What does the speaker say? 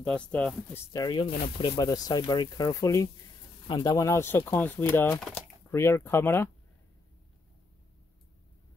That's the stereo. I'm gonna put it by the side very carefully. And that one also comes with a rear camera.